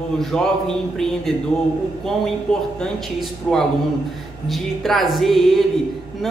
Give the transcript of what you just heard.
Jovem empreendedor, o quão importante isso para o aluno, de trazer ele.